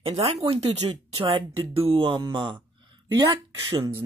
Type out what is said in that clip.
And I'm going to try to do, reactions.